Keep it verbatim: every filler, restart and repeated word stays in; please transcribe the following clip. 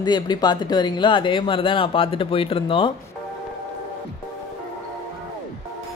எப்படி பார்த்துட்டு வரீங்களோ அதே மாதிரி தான் நான் பார்த்துட்டு போயிட்டு இருந்தோம்.